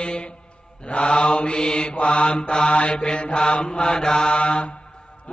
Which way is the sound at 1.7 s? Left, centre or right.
Left.